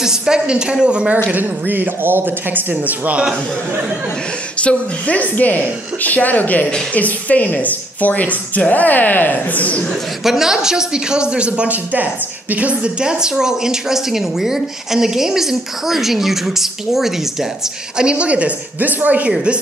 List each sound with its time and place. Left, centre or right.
0.0 s speech: centre
1.3 s speech: right
2.7 s speech: right
4.6 s a woman's voice: left
10.2 s speech: centre; by 12.9 s right
13.0 s speech: centre
17.9 s speech: right